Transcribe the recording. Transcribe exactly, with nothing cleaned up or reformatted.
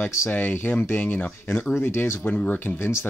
Like, say, him being, you know, in the early days of when we were convinced that